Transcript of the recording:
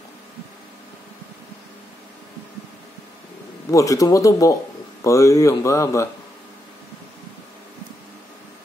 Wah, ditumpuk-tumpuk. Baik, Mbah, Mbah.